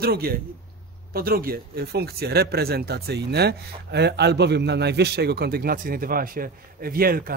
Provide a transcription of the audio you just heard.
Po drugie, funkcje reprezentacyjne, albowiem na najwyższej jego kondygnacji znajdowała się wielka